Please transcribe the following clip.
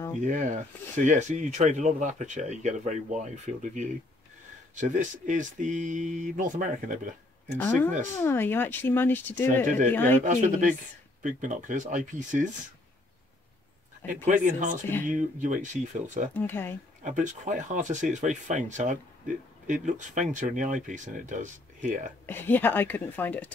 Yeah. So you trade a lot of aperture, you get a very wide field of view. So this is the North American Nebula in Cygnus. Ah, you actually managed to do it. So I did it. Yeah, that's with the big, big binoculars, eyepieces. It greatly enhanced with the UHC filter. Okay. But it's quite hard to see. It's very faint. So it looks fainter in the eyepiece than it does here. Yeah, I couldn't find it at